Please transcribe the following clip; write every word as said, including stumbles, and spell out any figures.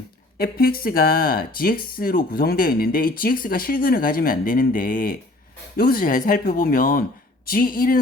에프엑스가 지엑스로 구성되어 있는데 이 지엑스가 실근을 가지면 안 되는데 여기서 잘 살펴보면 지일은